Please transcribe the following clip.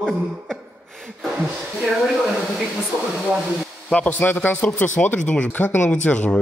Я говорила, на таких высоких вкладывают. Да, просто на эту конструкцию смотришь, думаешь, как она выдерживает.